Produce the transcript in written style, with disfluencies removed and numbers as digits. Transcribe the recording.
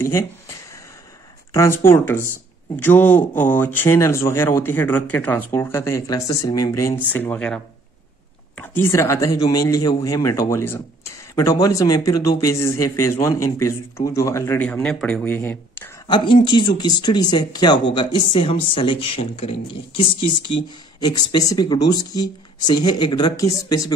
है। ट्रांसपोर्टर्स जो चैनल्स वगैरह होती है ड्रग के ट्रांसपोर्ट करते हैं, class cell membrane cell वगैरह। तीसरा आता है जो मेनली है वो है मेटाबॉलिज्म। मेटाबॉलिज्म में फिर दो फेजेस है, phase 1 and phase 2, जो ऑलरेडी हमने पढ़े हुए हैं। अब इन चीज़ों की स्टडी से क्या होगा, इससे हम सिलेक्शन करेंगे किस चीज़ की, एक स्पेसिफिक डोज की, सही है, एक ड्रग की स्पेसिफिक।